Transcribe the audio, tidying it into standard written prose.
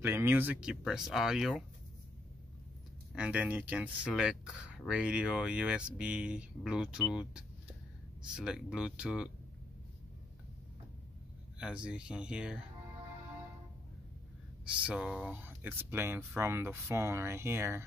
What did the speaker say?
Play music, you press audio, and then you can select radio, USB, Bluetooth. Select Bluetooth, as you can hear. So it's playing from the phone right here.